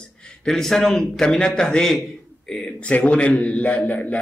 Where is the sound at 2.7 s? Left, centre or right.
Left.